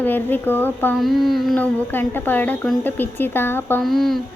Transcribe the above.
వెర్రి కోపం, నువ్వు కంట పడకుంటే పిచ్చి తాపం.